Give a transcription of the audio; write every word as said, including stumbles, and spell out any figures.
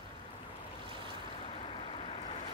(no speech)